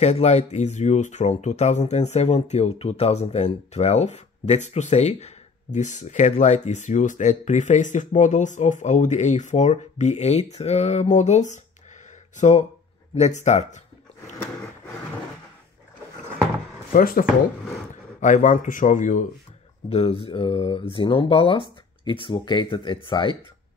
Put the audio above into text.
Headlight is used from 2007 till 2012. That's to say, this headlight is used at prefacelift models of Audi A4 B8 models. So let's start. First of all, I want to show you the xenon ballast. It's located at side.